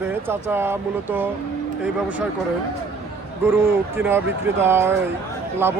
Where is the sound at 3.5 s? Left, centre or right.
Centre.